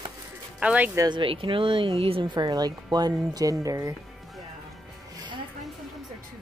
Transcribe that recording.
I like those, but you can only use them for like one gender. Yeah. And I find sometimes they're too